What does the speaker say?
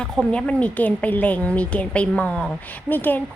คมเนี้ยมันมีเกณฑ์ไปเล็ง มีเกณฑ์ไปมอง มีเกณฑ์